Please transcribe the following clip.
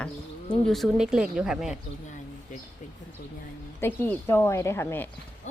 ยังอยู่ศูนย์เด็กเล็กอยู่ค่ะแม่ ตัวใหญ่เป็นคนตัวใหญ่ แต่กี้จอยได้ค่ะแม่ เอ